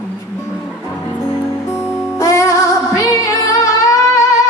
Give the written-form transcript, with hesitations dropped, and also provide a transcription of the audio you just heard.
Well, bring.